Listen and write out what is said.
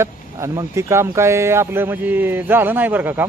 आणि मग ती काम काय आपलं म्हणजे झालं नाही बरं का काम.